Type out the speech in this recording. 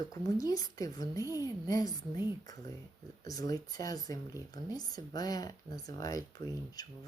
Комуністи, вони не зникли з лиця землі, вони себе називають по-іншому.